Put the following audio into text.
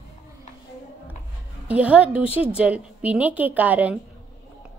यह दूषित जल पीने के कारण।